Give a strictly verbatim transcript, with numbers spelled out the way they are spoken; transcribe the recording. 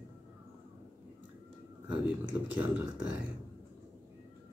का भी मतलब ख्याल रखता है।